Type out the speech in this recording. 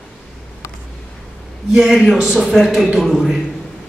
Ieri ho sofferto il dolore.